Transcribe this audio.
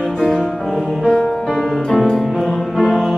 축복 또 능력.